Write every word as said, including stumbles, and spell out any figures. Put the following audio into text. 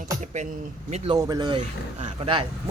ก็จะเป็น mid low ไปเลยอ่าก็ได้